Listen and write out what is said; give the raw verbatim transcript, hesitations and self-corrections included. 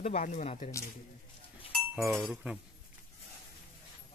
तो बाद में बनाते रहेंगे। हाँ, रुकना।